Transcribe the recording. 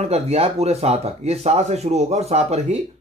कर दिया है पूरे सा तक। ये सा से शुरू होगा और सा पर ही।